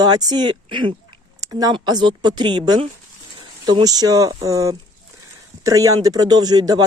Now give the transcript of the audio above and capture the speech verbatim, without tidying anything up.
Нам азот потрібен, тому що е, троянди продовжують давати.